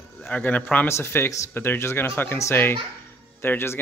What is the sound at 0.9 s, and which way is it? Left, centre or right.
Speech, left.